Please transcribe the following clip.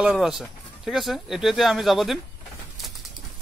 কালাৰৰ আছে, ঠিক আছে। এইটো এতিয়া আমি যাব দিম।